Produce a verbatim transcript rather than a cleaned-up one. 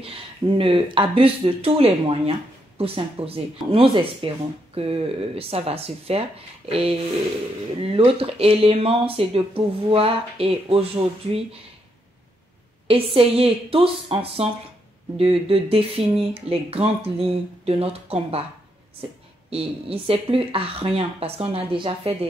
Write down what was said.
Ne abuse de tous les moyens pour s'imposer. Nous espérons que ça va se faire. Et l'autre élément, c'est de pouvoir et aujourd'hui essayer tous ensemble de, de définir les grandes lignes de notre combat. Il ne sert plus à rien parce qu'on a déjà fait des